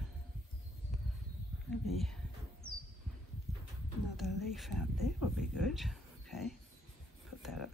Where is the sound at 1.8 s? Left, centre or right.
Centre.